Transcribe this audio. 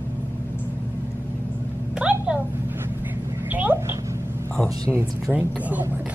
Bottle. Drink. Oh, she needs a drink? Oh my god.